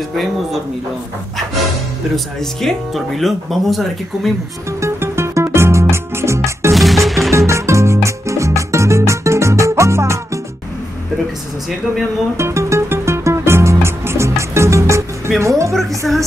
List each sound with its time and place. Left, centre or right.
2.1 s speech: centre
4.7 s music: right
6.7 s music: centre
7.3 s music: right
12.4 s music: right
15.4 s a woman's voice: right
16.0 s speech: centre